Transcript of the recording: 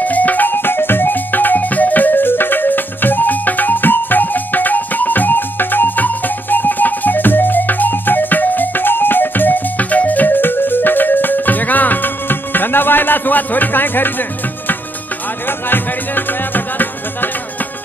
देखा धंधा बायला सुवा छोरी काई खरीदे। आज का काई खरीदे बता बता।